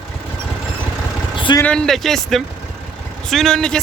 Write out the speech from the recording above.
Suyun önünü de kestim. Suyun önünü kes.